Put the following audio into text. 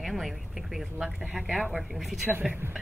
Family. We think we luck the heck out working with each other.